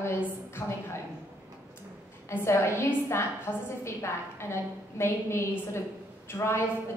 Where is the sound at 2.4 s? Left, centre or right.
Left.